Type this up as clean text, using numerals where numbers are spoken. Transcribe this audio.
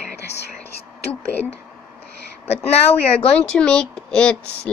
That's really stupid. But now we are going to make its